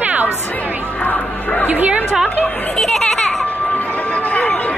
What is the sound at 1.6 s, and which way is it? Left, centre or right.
Speech, right.